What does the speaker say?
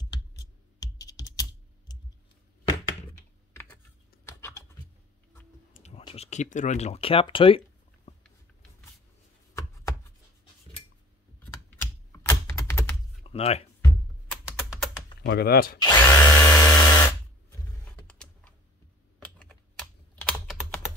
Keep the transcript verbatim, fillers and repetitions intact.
I'll just keep the original cap too. Now, look at that.